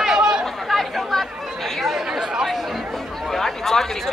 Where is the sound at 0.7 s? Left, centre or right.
Centre.